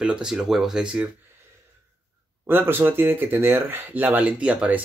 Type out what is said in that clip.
pelotas y los huevos. Es decir, una persona tiene que tener la valentía para decir.